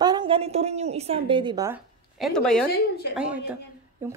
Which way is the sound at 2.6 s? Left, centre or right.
Left.